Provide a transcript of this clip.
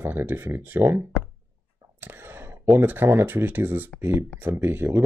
Eine Definition. Und jetzt kann man natürlich dieses B von B hier rüber.